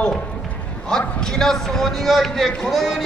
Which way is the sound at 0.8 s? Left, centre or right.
Centre.